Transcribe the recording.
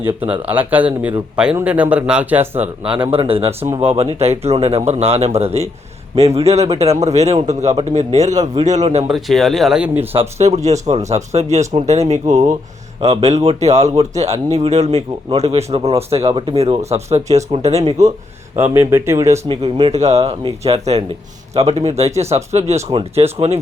చెప్తున్నారు. అలా కాదండి, మీరు పైన ఉండే నెంబర్కి నాకు చేస్తున్నారు. నా నెంబర్ అండి అది, నరసింహబాబు అని టైటిల్ ఉండే నెంబర్ నా నెంబర్ అది. మేము వీడియోలో పెట్టే నెంబర్ వేరే ఉంటుంది కాబట్టి మీరు నేరుగా వీడియోలో నెంబర్కి చేయాలి. అలాగే మీరు సబ్స్క్రైబ్ చేసుకోవాలి. సబ్స్క్రైబ్ చేసుకుంటేనే మీకు బెల్ కొట్టి ఆల్ కొడితే అన్ని వీడియోలు మీకు నోటిఫికేషన్ రూపంలో వస్తాయి. కాబట్టి మీరు సబ్స్క్రైబ్ చేసుకుంటేనే మీకు మేము పెట్టే వీడియోస్ మీకు ఇమీడియట్గా మీకు చేరుతాయండి. కాబట్టి మీరు దయచేసి సబ్స్క్రైబ్ చేసుకోండి. చేసుకొని.